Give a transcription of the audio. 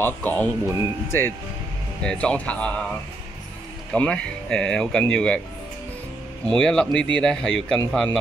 講一講換即係裝拆啊。咁咧好緊要嘅，每一粒呢啲咧係要跟翻。